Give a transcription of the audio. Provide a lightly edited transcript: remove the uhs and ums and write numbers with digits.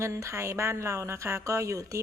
งินไทยบ้านเรานะคะ ก็อยู่ที่